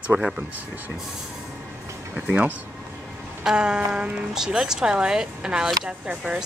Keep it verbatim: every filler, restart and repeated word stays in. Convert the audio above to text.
That's what happens, you see. Anything else? Um, she likes Twilight, and I like Jack the Ripper.